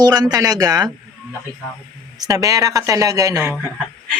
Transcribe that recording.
Talaga. Laki sa ako. Snabera ka talaga, no?